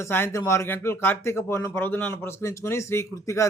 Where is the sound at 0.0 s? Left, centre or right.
Centre.